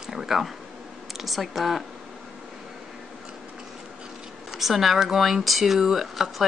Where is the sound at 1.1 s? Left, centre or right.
Centre.